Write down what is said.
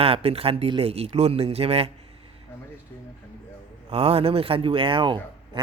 เป็นคันดีเลกอีกรุ่นหนึ่งใช่ไหม ไม่ใช่ ST นะคัน UL อ๋อ นั่นเป็นคัน UL ครับ